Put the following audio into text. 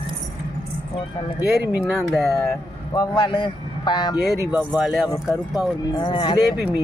ஏரி மீன்னா அந்த வவ்வால். ஏரி வவ்வால், அப்புறம் கருப்பாக ஒரு மீன், ஜிலேபி மீன்.